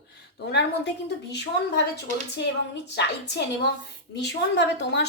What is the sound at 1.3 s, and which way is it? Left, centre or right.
Speech, left.